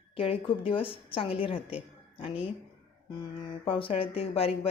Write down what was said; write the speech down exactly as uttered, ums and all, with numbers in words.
केळी खूप दिवस चांगली राहते आणि पावसाळ्यात ते बारीक.